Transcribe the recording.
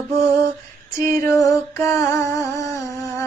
চিরকাল।